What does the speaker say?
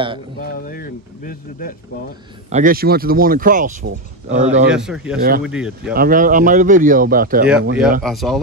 Went by there and visited that spot. I guess you went to the one in Crossville. Yes, sir. Yes, sir. We did. Yep. I made a video about that one. Yeah, I saw.